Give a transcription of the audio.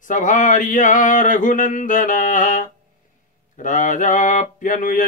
सभार्या रघुनन्दनः। राजाप्यनुय।